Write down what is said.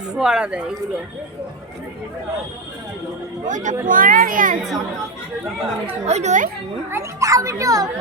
ফোয়ারা দেয় এগুলো। ওইটা পড়ারই আছে। ওই।